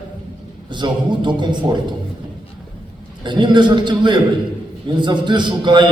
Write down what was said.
Жагу до комфорту. Гнів не жартівливий, він завжди шукає.